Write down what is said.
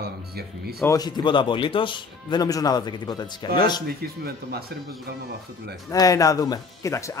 Τις διαφημίσεις. Όχι, τίποτα απολύτως. Δεν νομίζω να δείτε και τίποτα έτσι κι αλλιώς. Τώρα συνεχίσουμε με το μασέρ, μήπως βγάλουμε από αυτό τουλάχιστον. Να δούμε. Κοίταξε,